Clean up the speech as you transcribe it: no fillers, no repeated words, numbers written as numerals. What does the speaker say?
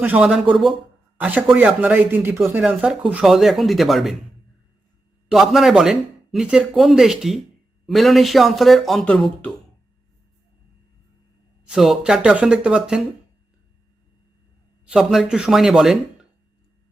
সমাধান করব। আশা করি আপনারা এই তিনটি প্রশ্নের অ্যান্সার খুব সহজে এখন দিতে পারবেন। তো আপনারাই বলেন, নিচের কোন দেশটি মেলানেশিয়া অঞ্চলের অন্তর্ভুক্ত? সো চারটে অপশন দেখতে পাচ্ছেন। সো আপনারা একটু সময় নিয়ে বলেন।